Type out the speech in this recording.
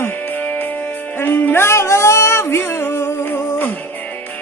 And I love you.